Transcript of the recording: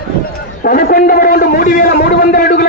11వ round 3300 అడుగుల.